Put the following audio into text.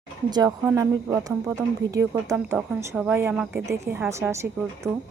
যখন আমি প্রথম প্রথম ভিডিও করতাম তখন সবাই আমাকে দেখে হাসাহাসি করতো।